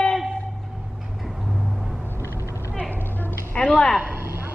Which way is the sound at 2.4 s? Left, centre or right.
Left.